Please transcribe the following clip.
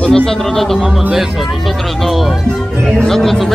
Pues nosotros no tomamos de eso, nosotros no consumimos.